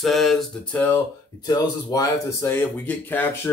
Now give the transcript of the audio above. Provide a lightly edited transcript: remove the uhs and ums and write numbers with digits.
He tells his wife to say if we get captured,